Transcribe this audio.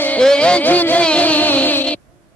انج نہیں۔